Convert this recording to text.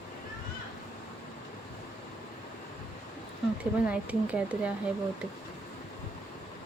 इथे पण I think काहीतरी आहे बहुतेक.